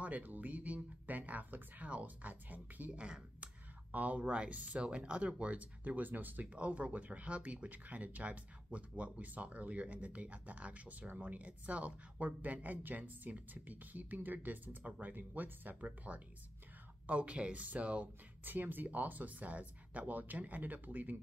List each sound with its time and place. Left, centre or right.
0.0 s speech: right
18.4 s speech: right